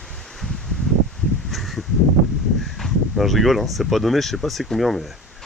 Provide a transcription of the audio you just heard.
Non, je rigole, hein, c'est pas donné, je sais pas c'est combien, mais.